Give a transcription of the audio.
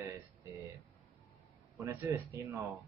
con ese destino.